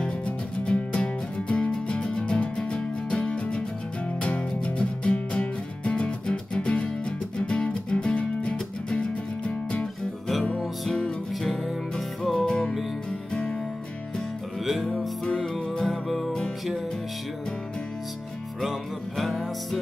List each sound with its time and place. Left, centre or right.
0.7 s music: left
4.7 s music: left
10.9 s music: left
11.4 s music: centre
12.4 s music: centre
14.6 s music: centre
15.2 s music: centre
15.8 s music: centre
18.6 s music: centre